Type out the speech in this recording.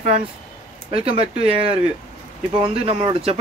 Friends, welcome back to ARV. இப்போ வந்து நம்மளோட செப்பல்.